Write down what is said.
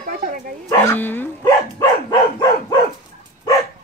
Pacho la gallina.